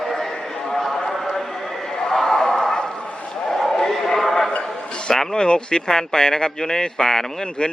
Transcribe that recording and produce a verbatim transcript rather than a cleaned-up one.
สามร้อยหกสิบผ่านไปนะครับ อยู่ในฝ่าน้ำเงินพื้น